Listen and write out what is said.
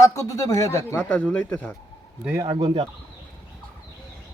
হাত করতে দেবে, হয়ে দেখ। মাথা ঝুলাইতে থাক। দেখি আগুন।